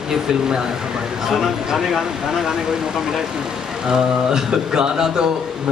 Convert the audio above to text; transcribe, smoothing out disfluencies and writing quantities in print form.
ये फिल्म में आया था। गाना गाने का भी मौका मिला इसमें? गाना तो।